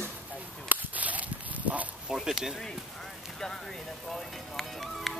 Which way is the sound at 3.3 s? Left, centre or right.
Centre.